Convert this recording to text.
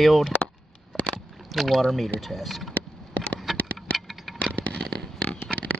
Failed the water meter test.